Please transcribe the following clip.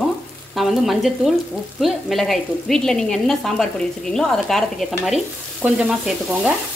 நான் வந்து மஞ்சத்தூள், உப்பு, மிளகாய்த்தூள், வீட்டில் நீங்கள் என்ன சாம்பார் பொடி வச்சுருக்கீங்களோ அதை காரத்துக்கு ஏற்ற மாதிரி கொஞ்சமாக சேர்த்துக்கோங்க.